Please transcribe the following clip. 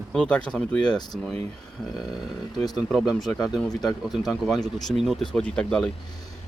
No to tak czasami tu jest, no i tu jest ten problem, że każdy mówi tak o tym tankowaniu, że to 3 minuty schodzi i tak dalej.